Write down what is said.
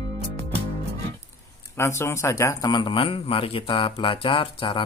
Langsung saja teman-teman, mari kita belajar cara